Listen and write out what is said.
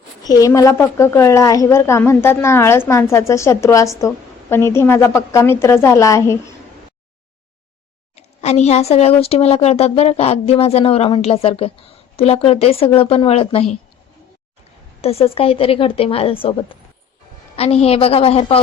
हे मला पक्कं कळलं आहे बरं का. म्हणतात ना, आळस माणसाचा शत्रू असतो, पण इथे माझा पक्का मित्र झाला आहे. आणि ह्या सगळ्या गोष्टी मला कळतात बरं का. अगदी माझा नवरा म्हटल्यासारखं, तुला कळते सगळं पण वळत नाही. तसंच काहीतरी घडते माझ्यासोबत. आणि हे बघा, बाहेर पाऊस.